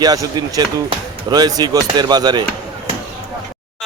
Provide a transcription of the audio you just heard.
গিয়াসউদ্দিন সেতু রয়েছি গোস্তের বাজারে।